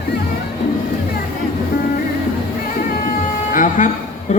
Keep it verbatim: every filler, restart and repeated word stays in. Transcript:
เอาครับ